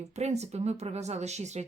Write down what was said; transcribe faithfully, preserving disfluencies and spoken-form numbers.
В принципі, ми пров'язали шість рядів.